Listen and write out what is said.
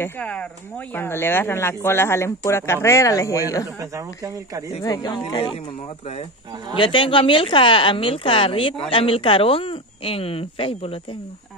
Cuando le agarran la cola salen pura carrera, les digo yo. Pensamos que a Milcarito. Sí, como así le decimos nosotros, ¿eh? Yo tengo a Milcarón en Facebook, lo tengo.